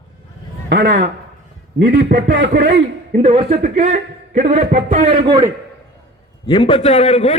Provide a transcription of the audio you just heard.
ஆனா நிதி பற்றாக்குறை இந்த வருஷத்துக்கு கிட்டத்தட்ட 10,000 கோடி, 86,000 கோடி.